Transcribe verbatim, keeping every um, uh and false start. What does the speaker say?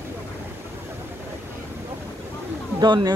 Donne.